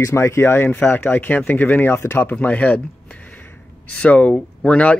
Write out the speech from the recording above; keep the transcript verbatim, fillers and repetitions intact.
Mikeii. In fact, I can't think of any off the top of my head. So we're not